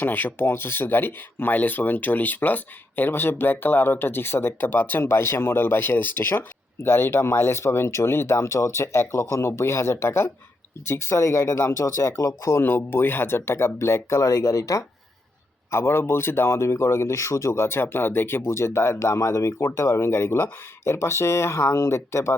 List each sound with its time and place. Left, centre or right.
0.0 s speech: left
12.6 s speech: left
15.7 s speech: left